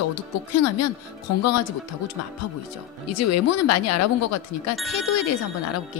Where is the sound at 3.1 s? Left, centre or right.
Left.